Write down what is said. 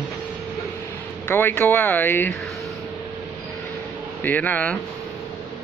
Kaway-kaway. Ayan na.